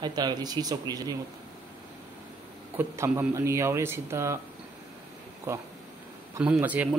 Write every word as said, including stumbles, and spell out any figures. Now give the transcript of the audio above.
ꯍꯥꯏꯇꯥꯔꯒꯗꯤ ꯁꯤ ꯆꯧꯀ꯭ꯔꯤꯁꯤꯅ ꯌꯦꯡꯉꯨ, ꯈꯨꯠ ꯊꯝꯐꯝ ꯑꯅꯤ ꯌꯥꯎꯔꯦ ꯁꯤꯗ ꯀꯣ꯫ ꯐꯝꯐꯝꯒꯁꯦ।